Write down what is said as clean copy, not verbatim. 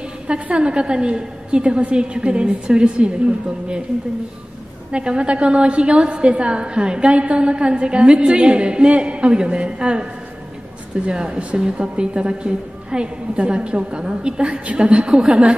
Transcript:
たくさんの方に聴いてほしい曲です。めっちゃ嬉しいね、本当にね。本当に。なんかまたこの日が落ちてさ、はい、街灯の感じがめっちゃいいよね。ね。合うよね。合う。ちょっとじゃあ一緒に歌っていただこうかな。いただこうかな。